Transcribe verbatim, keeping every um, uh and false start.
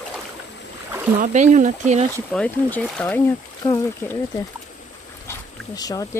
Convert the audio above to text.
Nó bên nhau nó thì nó chỉ bỏ thông chế tỏi nhau câu cái kiểu thế. Sợ.